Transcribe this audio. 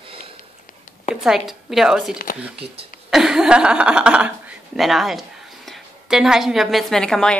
Gezeigt, wie der aussieht. Igitt. Männer halt. Dann habe ich mir jetzt meine Kamera.